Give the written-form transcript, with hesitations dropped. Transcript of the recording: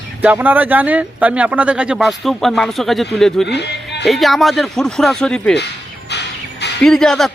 তা আপনারা জানেন, তা আমি আপনাদের কাছে বাস্তব মানুষের কাছে তুলে ধরি। এই যে আমাদের ফুরফুরা শরীফে পীরজাদা।